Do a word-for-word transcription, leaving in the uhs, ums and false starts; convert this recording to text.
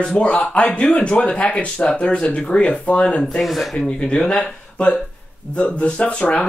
There's more. I, I do enjoy the package stuff. There's a degree of fun and things that can you can do in that, but the the stuff surrounding.